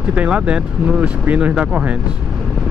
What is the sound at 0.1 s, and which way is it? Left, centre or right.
Speech, centre.